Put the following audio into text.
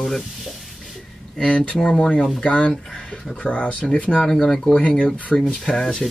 And tomorrow morning I'm gone across, and if not, I'm going to go hang out in Freeman's Pass.